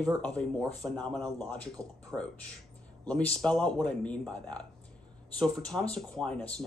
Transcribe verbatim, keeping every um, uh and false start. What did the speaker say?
Of a more phenomenological approach. Let me spell out what I mean by that. So for Thomas Aquinas,